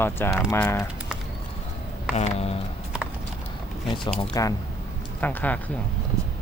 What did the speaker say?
ก็จะมา ในส่วนของการ ตั้งค่าเครื่อง